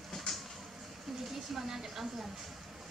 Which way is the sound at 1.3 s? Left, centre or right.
Centre.